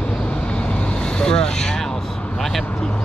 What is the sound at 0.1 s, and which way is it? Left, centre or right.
Vehicle, left.